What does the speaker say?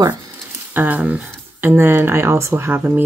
And then I also have a